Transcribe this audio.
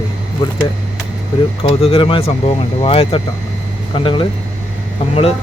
ഇവിടുത്തെ ഒരു കൗതുകരമായ സംഭവം കണ്ട് വാഴത്തട്ട കണ്ടങ്ങൾ. നമ്മൾ.